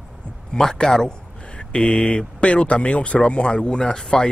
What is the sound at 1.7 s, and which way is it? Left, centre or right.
Speech, left.